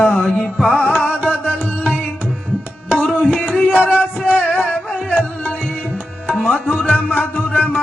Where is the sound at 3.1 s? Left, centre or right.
Left.